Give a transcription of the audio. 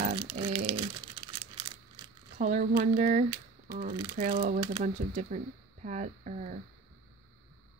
Have a Color Wonder Crayola with a bunch of different pad or